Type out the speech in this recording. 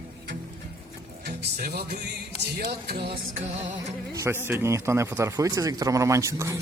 Все вабить, як казка. Щось сьогодні ніхто не фотографується з Віктором Романченком.